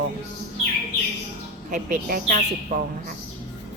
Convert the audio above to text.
ไข่เป็ดได้ 90 ฟองนะคะ